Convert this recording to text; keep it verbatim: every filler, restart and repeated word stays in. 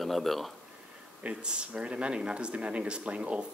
Another. It's very demanding, not as demanding as playing all.